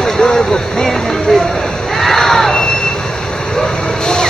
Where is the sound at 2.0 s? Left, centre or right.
Centre.